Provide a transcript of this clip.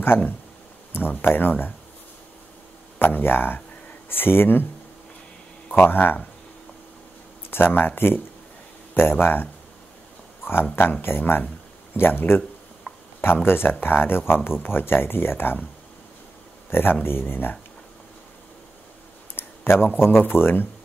ขั้น โน่นไปโน่นนะ ปัญญา ศีล ข้อห้าม สมาธิ แปลว่า ความตั้งใจมั่นอย่างลึก ทำด้วยศรัทธาด้วยความพึงพอใจที่จะทำ แต่ทำดีนี่นะ แต่บางคนก็ฝืน